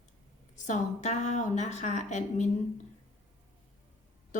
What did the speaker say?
29 นะคะแอดมิน